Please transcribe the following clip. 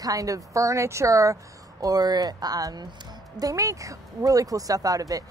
Kind of furniture, or they make really cool stuff out of it.